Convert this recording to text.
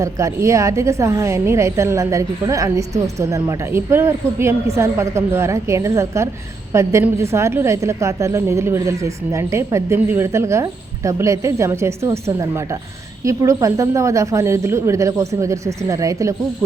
సర్కార్ ఈ ఆర్థిక సహాయాన్ని రైతులందరికీ కూడా అందిస్తూ వస్తుందన్నమాట. ఇప్పటి వరకు PM Kisan పథకం ద్వారా కేంద్ర సర్కార్ 18 సార్లు రైతుల ఖాతాల్లో నిధులు విడుదల చేసింది. అంటే 18 విడతలుగా డబ్బులైతే జమ చేస్తూ వస్తుందన్నమాట. ఇప్పుడు 19వ దఫా నిధులు విడుదల కోసం ఎదురు చూస్తున్న రైతులకు.